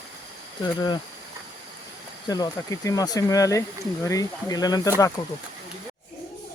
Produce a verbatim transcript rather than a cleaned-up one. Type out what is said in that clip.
तर चलो, आता किती मासे मिळाले घरी गेल्यानंतर दाखवतो.